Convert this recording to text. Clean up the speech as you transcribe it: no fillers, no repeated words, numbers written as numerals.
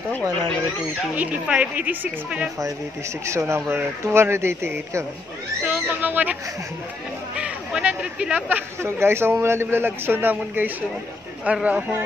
To, 180. 85, 86 pa lang. 85, 86. So number 288 kami. So, mga 100 pila pa. So guys, amo mo lang lalagson namon, guys. So, ara ho.